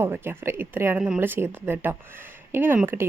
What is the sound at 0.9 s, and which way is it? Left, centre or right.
Speech, centre.